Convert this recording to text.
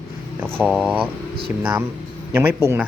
เดี๋ยวขอชิมน้ำยังไม่ปรุงนะ